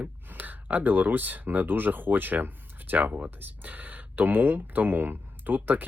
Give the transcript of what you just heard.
А Білорусь не дуже хоче втягуватись. Тому тут такий.